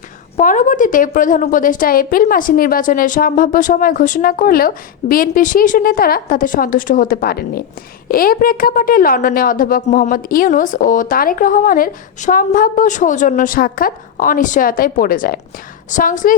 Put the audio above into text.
পরবর্তীতে প্রধান উপদেষ্টা এপ্রিল মাসে নির্বাচনের সম্ভাব্য সময় ঘোষণা করলেও বিএনপির শীর্ষ নেতারা তাতে সন্তুষ্ট হতে পারেননি। এ প্রেক্ষাপটে লন্ডনে অধ্যাপক মোহাম্মদ ইউনূস ও তারেক রহমানের সম্ভাব্য সৌজন্য সাক্ষাৎ অনিশ্চয়তায় পড়ে যায়। সংশ্লিষ্ট।